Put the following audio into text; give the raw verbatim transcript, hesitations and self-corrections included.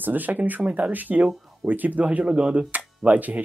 É só deixar aqui nos comentários que eu, ou a equipe do Radiologando, vai te responder.